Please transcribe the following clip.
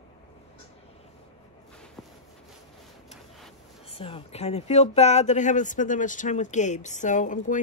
So, kind of feel bad that I haven't spent that much time with Gabe. So I'm going